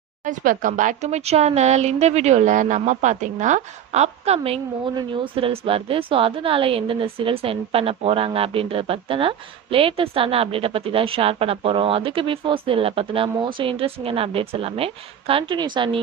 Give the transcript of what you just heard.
Welcome back to my channel. இந்த வீடியோவில் நம்ம பார்த்தீங்கன்னா upcoming 3 new serials வருது. ஸோ அதனால எந்தெந்த சீரியல்ஸ் எண்ட் பண்ண போகிறாங்க அப்படின்றத பற்றின லேட்டஸ்டான அப்டேட்டை பற்றி தான் ஷேர் பண்ண போகிறோம். அதுக்கு பிஃபோர் சீரியலை பற்றின மோஸ்ட் இன்ட்ரெஸ்டிங்கான அப்டேட்ஸ் எல்லாமே கண்டினியூஸாக.